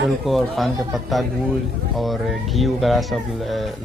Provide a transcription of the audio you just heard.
और पान के पत्ता, गुड़ और घी वगैरह सब।